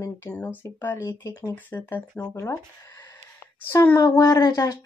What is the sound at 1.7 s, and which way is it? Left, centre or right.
Speech, left.